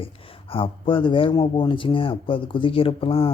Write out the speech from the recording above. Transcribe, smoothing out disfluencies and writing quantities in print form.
அப்போ அது வேகமாக போணுச்சுங்க. அப்போ அது குதிக்கிறப்பெல்லாம்.